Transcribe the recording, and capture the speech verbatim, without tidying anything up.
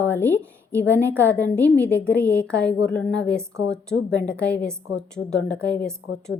ఇవనే కాదండి, మీ దగ్గర ఏ కాయగూరలున్నా వేసుకోవచ్చు. బెండకాయ వేసుకోవచ్చు, దొండకాయ వేసుకోవచ్చు.